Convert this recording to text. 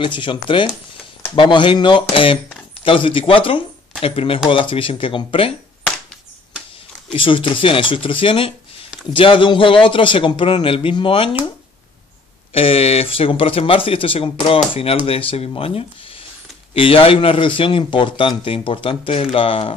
PlayStation 3. Vamos a irnos en Call of Duty 4, el primer juego de Activision que compré. Y sus instrucciones. Sus instrucciones ya de un juego a otro se compró en el mismo año. Se compró este en marzo y este se compró a final de ese mismo año. Y ya hay una reducción importante, importante en la.